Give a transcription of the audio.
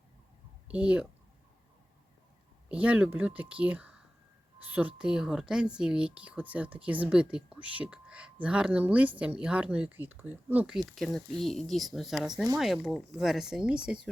І я люблю такі сорти гортензій, в яких оце такий збитий кущик з гарним листям і гарною квіткою. Ну, квітки дійсно зараз немає, бо вересень місяць.